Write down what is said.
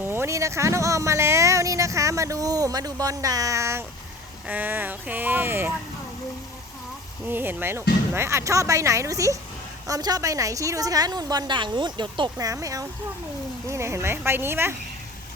โอ้นี่นะคะน้องออมมาแล้วนี่นะคะมาดูบอลด่าง โอเค นี่เห็นไหมลูกเห็นไหมอ่ะชอบใบไหนดูสิ ออมชอบใบไหนชี้ดูสิคะนู่นบอลด่างนู้นเดี๋ยวตกน้ำไม่เอา นี่เนี่ยเห็นไหมใบนี้ปะ